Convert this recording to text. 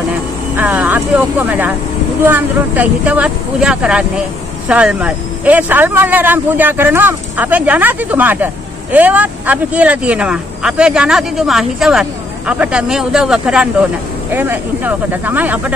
අපි ඔක්කොමලා බුදුහාමුදුරුවන්ට හිතවත් පූජා කරන්නේ සල්මල්. ඒ සල්මල් අරන් පූජා කරනවා අපේ ජනාධිපතිතුමාට. ඒවත් අපි කියලා තියෙනවා. අපේ ජනාධිපතිතුමා හිතවත් අපට මේ උදව්ව කරන්න ඕන. එහෙම ඉන්නකොට තමයි අපට.